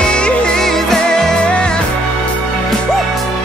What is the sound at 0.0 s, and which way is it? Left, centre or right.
Music, centre.